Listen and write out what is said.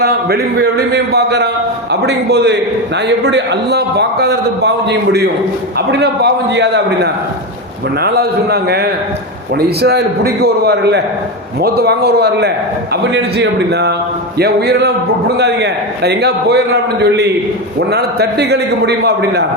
விளிம்பையும் பார்க்கறான். அப்படிங்கும் போது நான் எப்படி அல்லாஹ் பார்க்காத இடத்துல பாவம் செய்ய முடியும்? அப்படின்னா பாவம் செய்யாத அப்படின்னா. இப்ப நாலாவது சொன்னாங்க, உன்னை இஸ்ராயல் பிடிக்க வருவார்ல, மோத்த வாங்க வருவார்ல அப்படின்னு நினைச்சு அப்படின்னா என் உயிரெல்லாம் பிடுங்காதீங்க, நான் எங்க போயிடலாம் அப்படின்னு சொல்லி உன்னால தட்டி கழிக்க முடியுமா அப்படின்னா.